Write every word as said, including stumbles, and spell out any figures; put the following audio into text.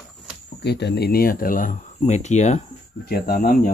Oke, dan ini adalah media media tanam yang